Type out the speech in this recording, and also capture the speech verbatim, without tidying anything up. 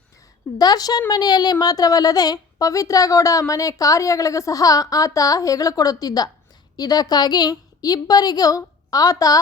ದರ್ಶನ್ ಮನೆಯಲ್ಲಿ ಮಾತ್ರವಲ್ಲದೆ ಪವಿತ್ರ ಗೌಡ ಮನೆ ಕಾರ್ಯಗಳಿಗೂ ಸಹ ಆತ ಹೆಗಲು ಕೊಡುತ್ತಿದ್ದ. ಇದಕ್ಕಾಗಿ ಇಬ್ಬರಿಗೂ ಆತ.